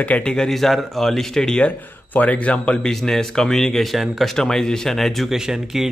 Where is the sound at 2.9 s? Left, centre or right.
Centre.